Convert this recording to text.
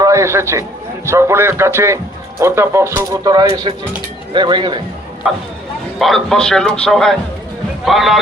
রায় এসেছে, সকলের কাছে অধ্যাপক সৌগত রায় এসেছে। হয়ে গেলে ভারতবর্ষের লোকসভায় বাংলার।